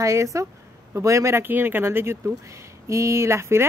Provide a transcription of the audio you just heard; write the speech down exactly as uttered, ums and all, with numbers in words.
A eso. Lo pueden ver aquí en el canal de YouTube. Y la fila.